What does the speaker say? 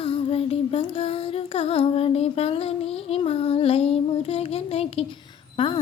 కావడి బంగారు కావడి పళని మాలై మురుగనకి.